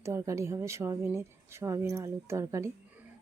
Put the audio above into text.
তরকারি হবে, সয়াবিন আলুর তরকারি।